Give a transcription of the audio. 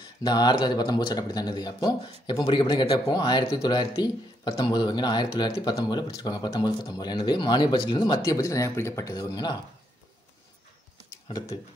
இந்த 1919 சட்டப்படி தான் என்னது. அப்போ எப்போ பிரிக்கப்படும் கேட்டப்போ 1919, ஓகேங்களா? 1919 பிரிச்சிருப்பாங்க. 19 19 என்னது மாநில பட்ஜெட்லேருந்து மத்திய பட்ஜெட் தனியாக பிரிக்கப்பட்டது, ஓகேங்களா? அடுத்து.